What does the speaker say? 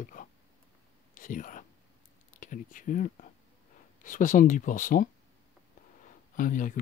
Si, voilà. Calcul. 70%. 1,3.